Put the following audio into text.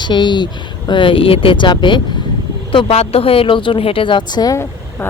সেই ইয়েতে যাবে। তো বাধ্য হয়ে লোকজন হেঁটে যাচ্ছে।